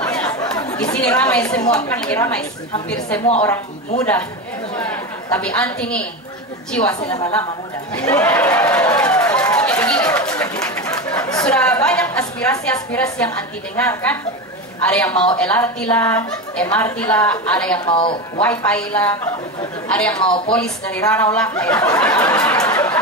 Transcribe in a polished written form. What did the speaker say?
Di sini ramai semua, bukan lagi ramai, hampir semua orang muda. Tapi auntie ni jiwa selama-lama muda. Oke, begini. Sudah banyak aspirasi-aspirasi yang auntie dengar kan? Ada yang mau LRT lah, MRT lah, ada yang mau Wi-Fi lah, ada yang mau polis dari Ranau lah.